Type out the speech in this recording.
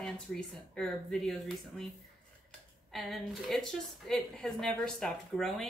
Plants recent or videos recently, and it's just, it has never stopped growing.